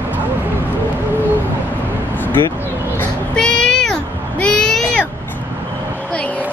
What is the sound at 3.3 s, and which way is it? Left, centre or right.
Meow, centre.